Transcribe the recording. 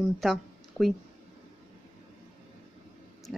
Punta qui.